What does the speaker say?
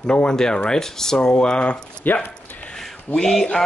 No one there, right? So yeah, we are.